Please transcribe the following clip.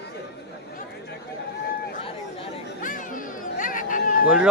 গোল।